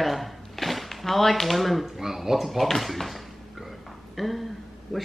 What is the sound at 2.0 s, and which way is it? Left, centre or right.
Speech, centre.